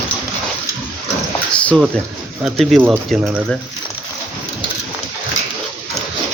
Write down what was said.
Що ти? А тобі лапті надо, да?